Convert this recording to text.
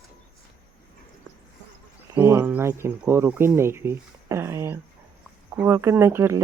કુંવળ નાખીને કોરું કરી નાખ્યું. હા, એમ કુવળ કરી નાખ્યું એટલે.